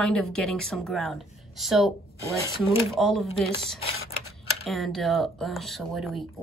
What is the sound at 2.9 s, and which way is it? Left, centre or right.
Speech, centre.